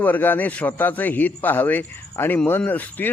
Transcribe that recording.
वर्गाने स्वतःचे हित पाहावे आणि मन स्थिर.